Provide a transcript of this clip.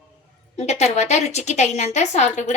ఇంకా తర్వాత రుచికి తగినంత సాల్ట్ కూడా.